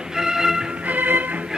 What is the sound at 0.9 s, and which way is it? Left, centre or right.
Music, right.